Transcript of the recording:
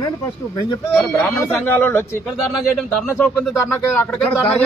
First మేము చెప్పేది. బ్రాహ్మణ సంఘాల వాళ్ళు వచ్చి ఇక్కడ ధర్నా చేయడం, ధర్నా చౌక్ ఉంది, ధర్నా అక్కడికి ధర్నా.